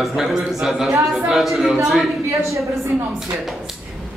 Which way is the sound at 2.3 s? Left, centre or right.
Right.